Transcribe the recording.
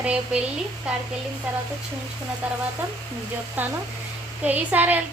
రేపు వెళ్ళి కాడికి వెళ్ళిన తర్వాత చూపించుకున్న తర్వాత మీకు చెప్తాను. ఈసారి.